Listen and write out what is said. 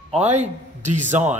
I designed.